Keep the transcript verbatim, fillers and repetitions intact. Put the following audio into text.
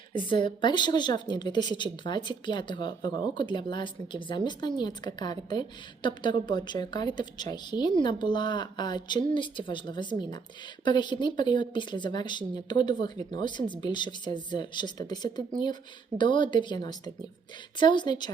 З першого жовтня дві тисячі двадцять п'ятого року для власників заміснанецької карти, тобто робочої карти в Чехії, набула чинності важлива зміна. Перехідний період після завершення трудових відносин збільшився з шістдесяти днів до дев'яноста днів. Це означає,